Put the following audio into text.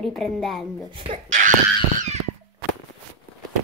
Riprendendo.